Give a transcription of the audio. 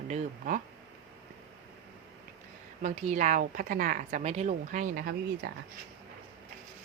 อนเดิมเนาะ บางทีเราพัฒนาอาจจะไม่ได้ลงให้นะคะพี่ๆจ๋า